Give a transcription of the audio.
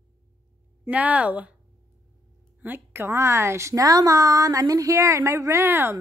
No. Oh my gosh. No, Mom. I'm in here in my room.